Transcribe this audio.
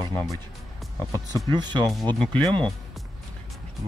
Должна быть. Подцеплю все в одну клемму, чтобы